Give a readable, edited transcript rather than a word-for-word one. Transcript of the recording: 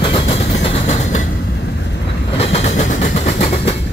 (no speech)